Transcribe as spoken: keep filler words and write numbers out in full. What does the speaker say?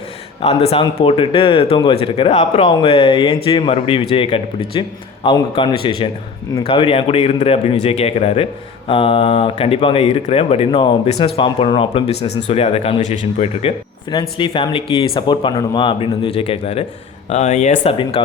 அந்த சாங் போட்டுட்டு தூங்க வச்சிருக்காரு. அப்புறம் அவங்க ஏஞ்சி மறுபடியும் விஜயை கண்டுபிடிச்சி அவங்க கான்வர்சேஷன், காவேரி என் கூட இருந்துரு அப்படின்னு விஜய் கேட்குறாரு. கண்டிப்பாக அங்கே இருக்கிறேன், பட் இன்னும் பிஸ்னஸ் ஃபார்ம் பண்ணணும், அப்புறம் பிஸ்னஸ்ன்னு சொல்லி அதை கான்வர்சேஷன் போயிட்டுருக்கு. ஃபினான்ஸ்லி ஃபேமிலிக்கு சப்போர்ட் பண்ணணுமா அப்படின்னு வந்து விஜய் கேட்குறாரு. எஸ் அப்படின்னு.